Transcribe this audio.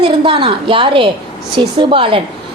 இருந்தானா. யாரு? சிசுபாலன்.